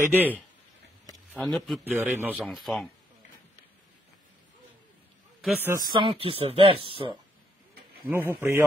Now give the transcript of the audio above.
Aider à ne plus pleurer nos enfants. Que ce sang qui se verse, nous vous prions.